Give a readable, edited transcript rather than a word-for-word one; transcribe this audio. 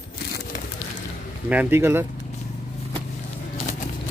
Mehndi colour.